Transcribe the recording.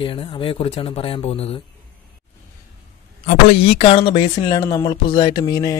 അവയെക്കുറിച്ചാണ് പറയാൻ പോകുന്നത്. അപ്പോൾ ഈ കാണുന്ന ബേസിനിലാണ് നമ്മൾ പുതുതായിട്ട് മീനെ